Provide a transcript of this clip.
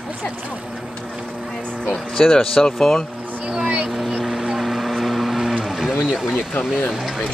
What's that tell? Oh. It's either a cell phone. And then when you come in, make